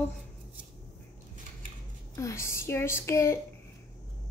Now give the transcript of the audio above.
Surskit.